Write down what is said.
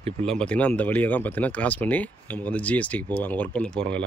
பீப்புளெலாம் பார்த்தீங்கன்னா அந்த வழியை தான் பார்த்தீங்கன்னா கிராஸ் பண்ணி நமக்கு வந்து ஜிஎஸ்டிக்கு போவாங்க, ஒர்க் பண்ண போகிறவங்க.